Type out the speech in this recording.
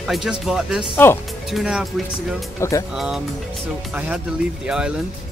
I just bought this. Oh. 2.5 weeks ago. Okay. So I had to leave the island.